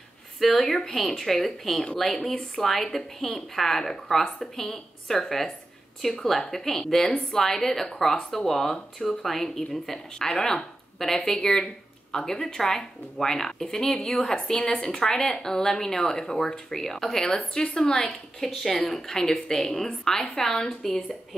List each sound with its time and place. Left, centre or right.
0.4 s a woman's voice: centre
14.2 s a woman's voice: left; by 21.0 s centre